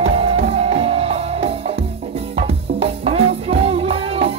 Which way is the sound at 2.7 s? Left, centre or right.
Right.